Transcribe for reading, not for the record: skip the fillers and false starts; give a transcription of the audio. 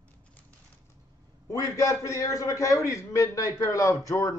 We've got for the Arizona Coyotes, Midnight Parallel of Jordan